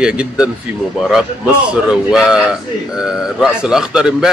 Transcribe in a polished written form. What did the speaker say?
جدا في مباراة مصر والرأس الأخضر امبارح.